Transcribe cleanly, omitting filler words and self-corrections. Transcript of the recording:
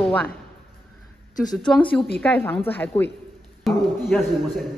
多万，就是装修比盖房子还贵。地下室我。